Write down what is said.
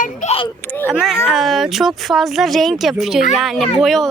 Ama çok fazla renk yapıyor yani boya.